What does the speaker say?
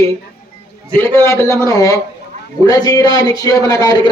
జీలకర్ర బెల్లమును గుడజీరా నిక్షేపణ కార్యక్రమం.